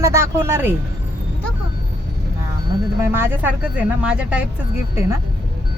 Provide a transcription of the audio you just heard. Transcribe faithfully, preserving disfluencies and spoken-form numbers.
दाखवणार आहे. हा, म्हणजे माझ्यासारखंच आहे ना, माझ्या टाईपचंच गिफ्ट आहे ना.